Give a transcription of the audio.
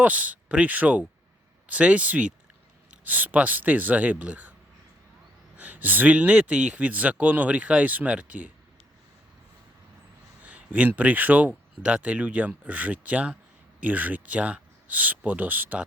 Христос прийшов в цей світ спасти загиблих, звільнити їх від закону гріха і смерті. Він прийшов дати людям життя і життя з подостатком.